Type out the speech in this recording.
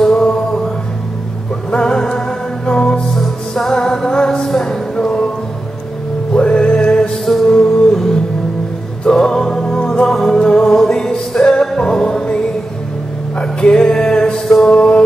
Con manos alzadas vengo, pues tú todo lo diste por mí. Aquí estoy.